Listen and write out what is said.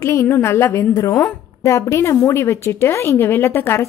இட்லி இன்னும் நல்லா வெந்துடும். இதை அப்படியே நான் மூடி வச்சுட்டு இங்கே வெல்லத்தை கரைச்சி.